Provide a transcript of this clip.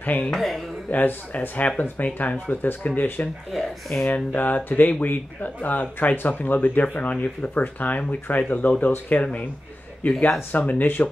Pain, as happens many times with this condition. Yes. And today we tried something a little bit different on you for the first time. We tried the low-dose ketamine. You'd gotten some initial